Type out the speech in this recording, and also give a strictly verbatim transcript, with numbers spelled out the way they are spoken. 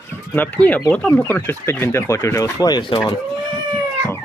На пні або там, ну, коротше, спить він де хоче, вже освоївся он. О.